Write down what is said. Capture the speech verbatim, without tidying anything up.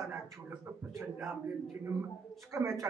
ናቸው። ለጵጵስናም ለእንትንም እስከ መጨ